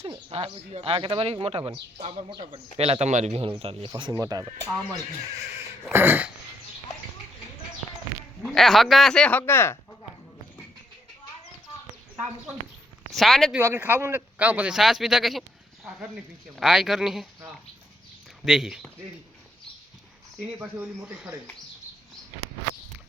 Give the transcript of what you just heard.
આ કે તમારી મોટા બની? આ અમારા મોટા બની. પેલા તમારી બહેન ઉતારીએ, પછી મોટા બની. આ અમારી. એ હગા છે, હગા. સા નથી પીવું, આગળ ખાવું નથી કાં પછી સાસ પીધા કે? આ ઘરની ભીંસી. આ ઘરની છે. હા. દેહી. દેહી. એની પાસે ઓલી મોટી ખડેલી.